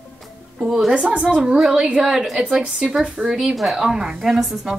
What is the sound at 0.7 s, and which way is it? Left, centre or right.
A woman's voice, centre.